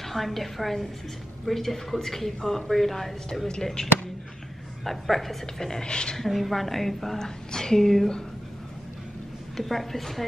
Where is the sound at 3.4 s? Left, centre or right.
Centre.